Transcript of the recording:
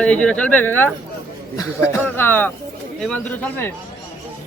এই জোড়া চলবে কাকা? কাকা, এই মাল দুটো চলবে?